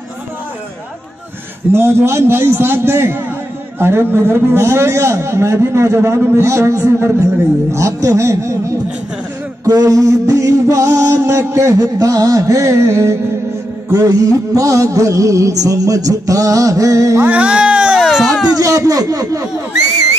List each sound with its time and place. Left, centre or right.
1.7 s a man's voice: right
7.7 s music: right
14.0 s music: right
17.2 s a sound: centre
18.6 s speech: right